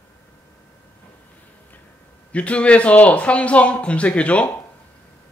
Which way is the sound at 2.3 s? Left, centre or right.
Centre.